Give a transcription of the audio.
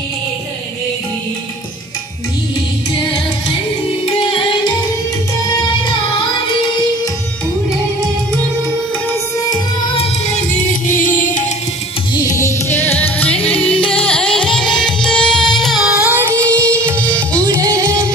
नित्य अखंड अनंत अनादि पूर्ण ब्रह्म सनातन है। नित्य अखंड अनंत अनादि पूर्ण।